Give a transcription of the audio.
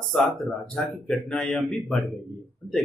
साथ राजा की कठिनाइयां भी बढ़ गई. అంతే.